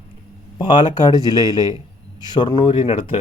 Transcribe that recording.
പാലക്കാട് ജില്ലയിലെ ഷൊർണൂരിനടുത്ത്.